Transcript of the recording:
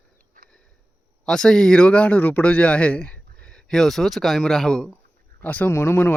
असं हे हिरवगार रुपडं जे आहे हे असंच कायम राहावं असं मनोमन.